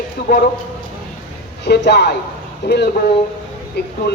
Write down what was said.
একটু বড়, সে চায় খেলবো, একটু।